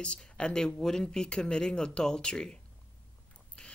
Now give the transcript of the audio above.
And they wouldn't be committing adultery.